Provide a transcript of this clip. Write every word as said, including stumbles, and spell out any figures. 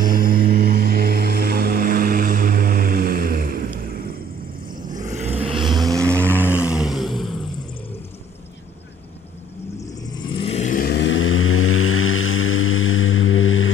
(no speech)